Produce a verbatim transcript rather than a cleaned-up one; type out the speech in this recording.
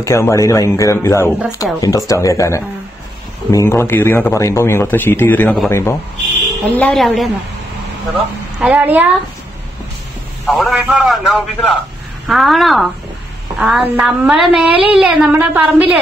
ഒക്കെ ആകുമ്പോ അളിയന് ഭയങ്കര ഇതാവും, ഇൻട്രസ്റ്റ് ആവും. ഇൻട്രസ്റ്റ് ആവും കേൾക്കാന്. മീൻകുളം കീറി എന്നൊക്കെ പറയുമ്പോ, മീൻകുളത്തെ ഷീറ്റ് കീറി എന്നൊക്കെ പറയുമ്പോ എല്ലാവരും അവിടെയാണോ? ഹലോ അളിയാ. അവള് വീട്ടിലാടാ, ഞാൻ ഓഫീസിലാ. ആണോ? ആ, നമ്മളെ മേലെ ഇല്ലേ, നമ്മുടെ പറമ്പില്.